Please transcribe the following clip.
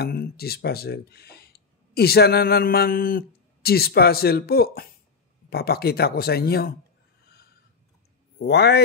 Chess puzzle. Isa na namang chess puzzle po. Papakita ko sa inyo. Why?